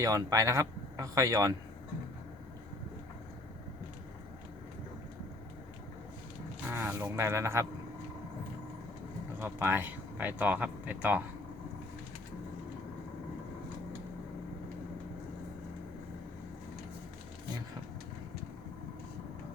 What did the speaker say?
หย่อนไปนะครับค่อยๆหย่อน ลงได้แล้วนะครับ แล้วก็ไปต่อครับไปต่อ นี่ครับ